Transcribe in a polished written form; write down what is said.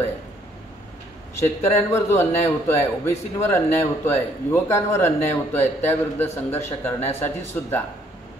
शेतकऱ्यांवर जो अन्याय होतो आहे, ओबीसींवर अन्याय होतो आहे, युवकांवर अन्याय होतो आहे, त्याविरुद्ध संघर्ष करण्यासाठी सुद्धा.